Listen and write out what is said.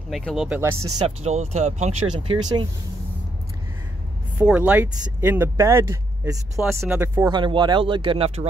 Make it a little bit less susceptible to punctures and piercing. 4 lights in the bed is plus another 400 watt outlet, good enough to run.